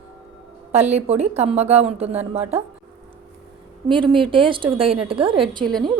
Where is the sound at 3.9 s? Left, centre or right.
Right.